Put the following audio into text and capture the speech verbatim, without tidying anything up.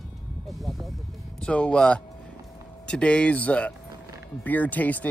So uh, today's uh, beer tasting.